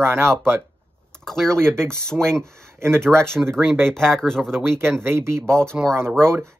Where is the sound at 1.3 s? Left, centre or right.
Centre.